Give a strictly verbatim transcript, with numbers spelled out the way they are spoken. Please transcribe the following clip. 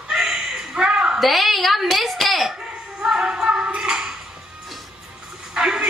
Bro. Dang, I missed that.